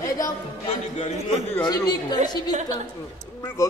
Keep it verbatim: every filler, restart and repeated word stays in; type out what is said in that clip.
Ẹ dákun. Yóò di gàrí. Yóò di gàrí. Ṣíbí kan, ṣíbí kan. Bí kan.